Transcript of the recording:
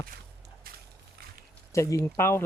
จะยิงเป้า